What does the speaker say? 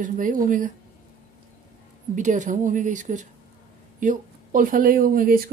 By omega, बिटाको ठाउँमा omega square. यो अल्फालाई omega square.